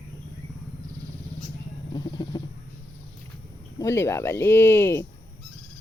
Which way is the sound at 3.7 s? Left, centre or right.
Centre.